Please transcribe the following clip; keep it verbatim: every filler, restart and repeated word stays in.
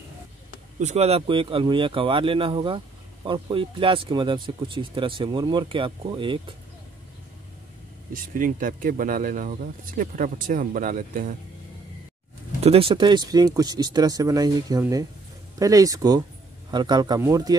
उसके बाद आपको एक अल्मुनिया का वार लेना होगा और कोई प्लास की मदद से कुछ इस तरह से मोड़ मोड़ के आपको एक स्प्रिंग टाइप के बना लेना होगा। इसलिए फटाफट से हम बना लेते हैं। तो देख सकते हैं स्प्रिंग कुछ इस तरह से बनाई है कि हमने पहले इसको हल्का हल्का मोड़ दिया।